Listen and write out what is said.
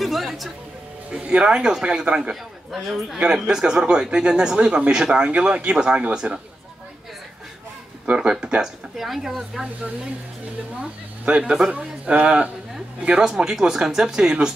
Yra angelas, pakelkit ranką. Gerai, viskas tvarkoj. Tai nesilaikom į šitą angelą, gyvas angelas yra. Tvarkoj, tęskite. Tai angelas gali gal lenkt kilimą. Taip, dabar geros mokyklos koncepcija iliustruoja.